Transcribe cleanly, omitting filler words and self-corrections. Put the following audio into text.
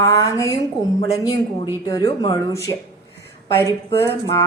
മാങ്ങയും കുമ്പളങ്ങയും കൂടിയിട്ടൊരു മളൂഷ്യം, പരിപ്പ്,